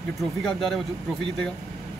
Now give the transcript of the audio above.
जो ट्रॉफी का हकदार है वो ट्रॉफी जीतेगा।